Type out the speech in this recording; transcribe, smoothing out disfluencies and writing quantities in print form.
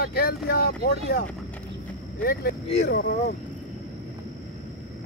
खेल दिया, फोड़ दिया। एक ले।